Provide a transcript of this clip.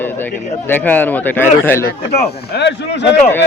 দেখেন, দেখার মতো একটা আইর উঠাইলো। কত? কত?